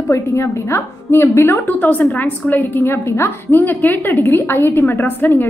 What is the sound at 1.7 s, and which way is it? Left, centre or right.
A woman's voice, left.